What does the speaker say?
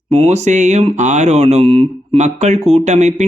மோசேயும் ஆரோனும் மக்கள் கூட்டமைப்பின்.